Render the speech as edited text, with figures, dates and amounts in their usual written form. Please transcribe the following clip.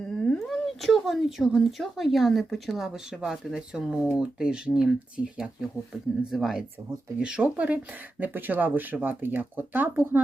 Ну, нічого, нічого, нічого. Я не почала вишивати на цьому тижні цих, як його називається, господі, шопери. Не почала вишивати я кота пухнастого.